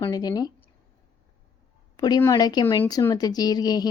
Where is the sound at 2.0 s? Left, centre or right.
Centre.